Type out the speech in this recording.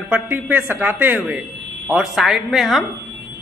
पट्टी पे सटाते हुए और साइड में हम।